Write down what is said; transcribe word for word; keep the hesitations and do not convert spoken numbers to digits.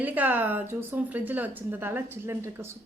நெல்லிக்காய் ஜூஸும் ஃப்ரிட்ஜில் வச்சிருந்ததால சில்லுன்னு இருக்கு.